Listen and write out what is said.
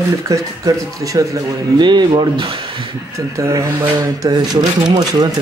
اللي في كارت التلاشات الأولاني. ليه برضه؟ انت شغلتهم هم شغلانتك.